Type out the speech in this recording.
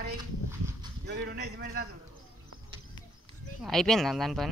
అయిపోయిందా దాని పని?